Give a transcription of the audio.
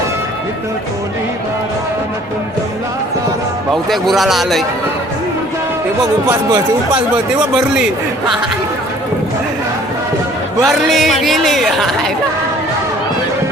बहुतेक बुराला आलंय ते बघ. उपास बस, उपास बस. तेव्हा भरली, भरली गेली.